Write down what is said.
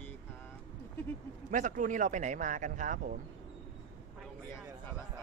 ครับ เมื่อสักครู่นี้เราไปไหนมากันครับผม โรงเรียนสาร